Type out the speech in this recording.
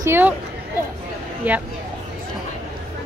Cute? Yep.